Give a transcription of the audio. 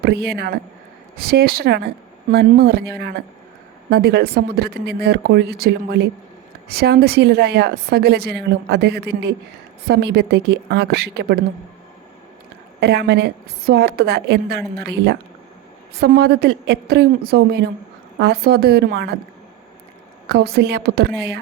പ്രിയനാണ്, ശ്രേഷ്ഠനാണ്, നന്മ നിറഞ്ഞവനാണ്. നദികൾ സമുദ്രത്തിന്റെ നേർക്കൊഴുകിച്ചെല്ലും പോലെ ശാന്തശീലരായ സകല ജനങ്ങളും അദ്ദേഹത്തിന്റെ സമീപത്തേക്ക് ആകർഷിക്കപ്പെടുന്നു. രാമന് സ്വാർത്ഥത എന്താണെന്നറിയില്ല. സംവാദത്തിൽ എത്രയും സൗമ്യനും ആസ്വാദകനുമാണ്. കൗസല്യാപുത്രനായ.